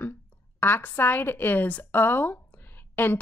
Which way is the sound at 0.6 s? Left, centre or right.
Left.